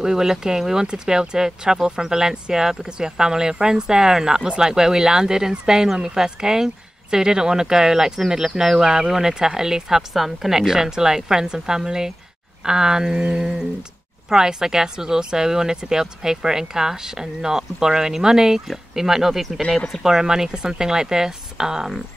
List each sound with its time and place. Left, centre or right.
0.0 s speech: centre